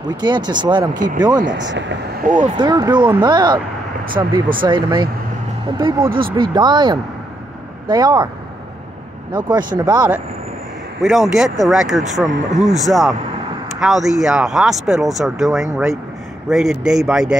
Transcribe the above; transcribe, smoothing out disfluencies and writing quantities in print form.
We can't just let them keep doing this. Well, if they're doing that, some people say to me, then people will just be dying. They are. No question about it. We don't get the records from who's how the hospitals are doing, rated day by day.